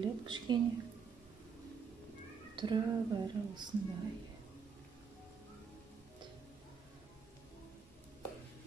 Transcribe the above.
Кішкене түрі бәрі осындай.